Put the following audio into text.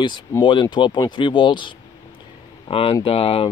It's more than 12.3 volts, and